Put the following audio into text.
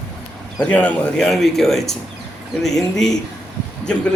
હરિયાણામાં હરિયાણવી કહેવાય છે. એટલે હિન્દી જેમ પેલી.